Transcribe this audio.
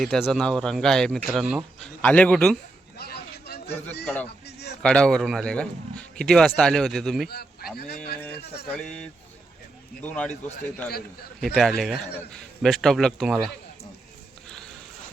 त्याचं नाव रंगा आहे मित्रांनो. आले कुठून? कर्जत कडाव. कडावरून आले का? किती वाजता आले होते तुम्ही? आम्ही सकाळी 2-2:30 वाजता इथं आलेलो. इथे आले का? बेस्ट ऑफ लक तुम्हाला.